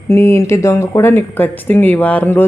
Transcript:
నీ ఇంటి దొంగ కూడా నీకు ఖచ్చితంగా ఈ వారం రోజులు.